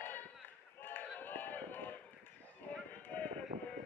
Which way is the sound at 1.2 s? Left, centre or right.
Left.